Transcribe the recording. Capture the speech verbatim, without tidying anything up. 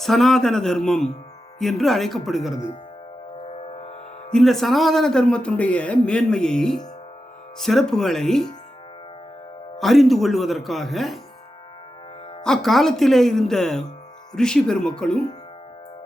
சனாதன தர்மம் என்று அழைக்கப்படுகிறது. இந்த சனாதன தர்மத்தினுடைய மேன்மையை, சிறப்புகளை அறிந்து கொள்வதற்காக அக்காலத்திலே இருந்த ரிஷி பெருமக்களும்.